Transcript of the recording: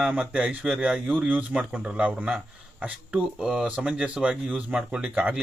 ಮತ್ತು ಐಶ್ವರ್ಯ ಇವ್ರು ಯೂಸ್ ಮಾಡ್ಕೊಂಡ್ರಲ್ಲ, ಅವ್ರನ್ನ ಅಷ್ಟು ಸಮಂಜಸವಾಗಿ ಯೂಸ್ ಮಾಡ್ಕೊಳ್ಳಿಕ್ಕೆ ಆಗಲಿಲ್ಲ.